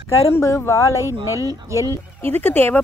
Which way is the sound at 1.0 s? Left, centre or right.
Right.